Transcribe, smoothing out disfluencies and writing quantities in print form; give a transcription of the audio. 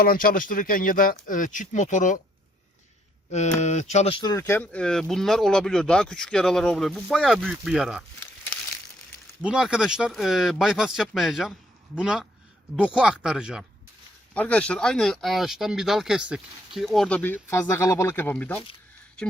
Falan çalıştırırken ya da çit motoru çalıştırırken bunlar olabiliyor. Daha küçük yaralar olabiliyor. Bu bayağı büyük bir yara. Bunu arkadaşlar bypass yapmayacağım. Buna doku aktaracağım. Arkadaşlar aynı ağaçtan bir dal kestik ki orada bir fazla kalabalık yapan bir dal. Şimdi